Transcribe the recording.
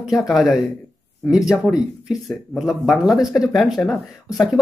क्या कहा जाए, मीरजाफरी फिर से, मतलब बांग्लादेश का जो फैंस है ना, वो साकिब।